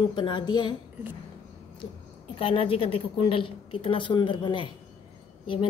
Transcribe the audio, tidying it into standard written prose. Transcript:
बना दिया है। कान्हा जी का देखो कुंडल कितना सुंदर बना है। ये मैं।